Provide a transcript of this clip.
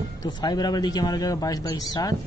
तो 5 बराबर देखिए हमारा हो जाएगा 22/7।